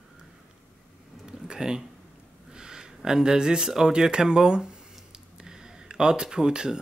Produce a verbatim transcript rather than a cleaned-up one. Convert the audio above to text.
Okay, and uh, this audio cable output.